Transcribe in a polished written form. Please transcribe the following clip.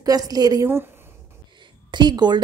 Sequence ले रही हूँ, 3 गोल्डन।